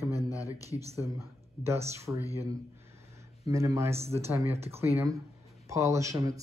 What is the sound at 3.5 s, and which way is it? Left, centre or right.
Speech, centre.